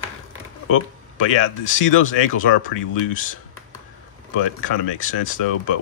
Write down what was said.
Oh, but yeah, see, those ankles are pretty loose, but kind of makes sense though. But